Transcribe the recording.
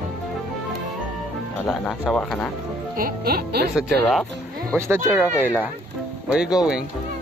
Wala na? Sawa ka na? There's a giraffe? Where's the giraffe, Ella? Where are you going?